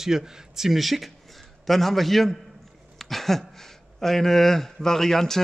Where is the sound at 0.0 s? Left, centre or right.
Centre.